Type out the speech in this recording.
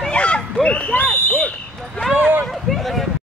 Good. Good. Yes.